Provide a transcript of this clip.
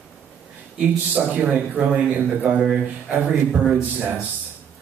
Each succulent growing in the gutter, every bird's nest.